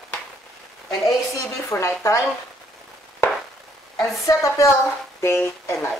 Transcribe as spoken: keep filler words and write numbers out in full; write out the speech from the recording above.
And A C B for nighttime, and Cetaphil day and night.